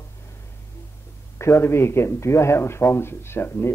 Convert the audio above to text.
Kørte vi igennem Dyrehavens form ned.